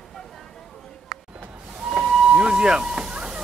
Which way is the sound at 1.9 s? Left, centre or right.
Centre.